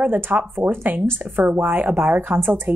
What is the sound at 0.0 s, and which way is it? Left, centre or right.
Speech, right.